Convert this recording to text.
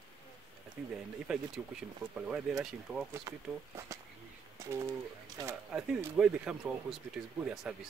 I think if I get your question properly, why are they rushing to our hospital? Or I think why they come to our hospital is because they are serviced.